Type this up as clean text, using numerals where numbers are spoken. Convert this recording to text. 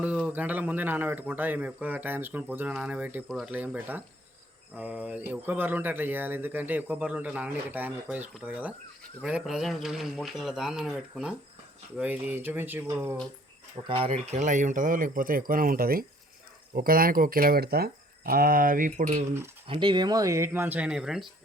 3 గంటల ముందే నానబెట్టుకుంటా. ఏమి ఎక్కువ టైం తీసుకుని పొద్దున నానబెట్టి ఇప్పుడు అట్లా ఏం పెట్టా. ఎక్కువ బర్రెలు ఉంటే అట్లా చేయాలి, ఎందుకంటే ఎక్కువ బర్రెలు ఉంటే నాననీకి టైం ఎక్కువ తీసుకుంటుంది కదా. ఇప్పుడైతే ప్రజెంట్ చూడండి, నేను 3 కిలోల దాన్ని నానబెట్టుకున్నా. ఇగో ఇది ఇంచుమించు ఇప్పుడు ఒక 6-7 కిలోలు అయ్యి ఉంటుందో లేకపోతే ఎక్కువనే ఉంటుంది. ఒకదానికి 1 కిలో పెడతా. అవి ఇప్పుడు అంటే ఇవేమో 8 మంత్స్ అయినాయి ఫ్రెండ్స్.